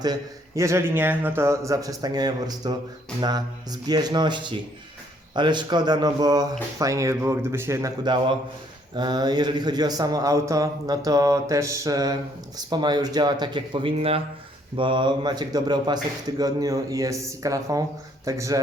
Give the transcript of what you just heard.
Jeżeli nie, no to zaprzestaniemy po prostu na zbieżności. Ale szkoda, no bo fajnie by było, gdyby się jednak udało. Jeżeli chodzi o samo auto, no to też Wspoma już działa tak, jak powinna, bo Maciek dobrał pasek w tygodniu i jest z kalafą, także.